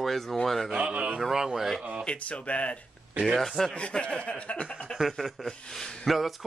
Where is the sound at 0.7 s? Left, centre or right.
Right.